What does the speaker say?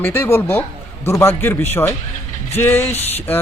এটাই বলবো, দুর্ভাগ্যের বিষয় যে।